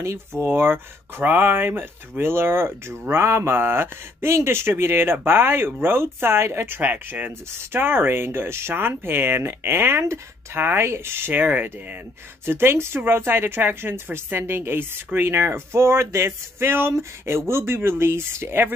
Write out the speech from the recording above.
24 crime thriller drama being distributed by Roadside Attractions, starring Sean Penn and Tye Sheridan. So thanks to Roadside Attractions for sending a screener for this film. It will be released everywhere.